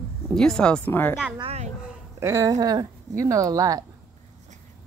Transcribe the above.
You so smart. Got lines. Uh-huh. You know a lot.